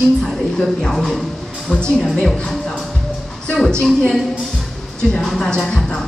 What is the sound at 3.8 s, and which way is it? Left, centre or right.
Speech, centre.